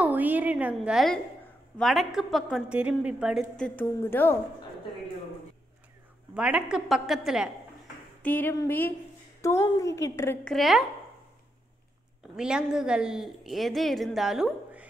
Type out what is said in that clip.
உயிரினங்கள் வடக்கு பக்கம் திரும்பி படுத்து தூங்குதோ, வடக்கு பக்கத்தில் திரும்பி தூங்கிக்கிட்டு இருக்கிற விலங்குகள் எது இருந்தாலும்.